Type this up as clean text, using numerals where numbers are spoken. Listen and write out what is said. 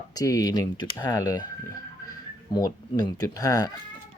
ที่ 1.5 เลย โหมด 1.5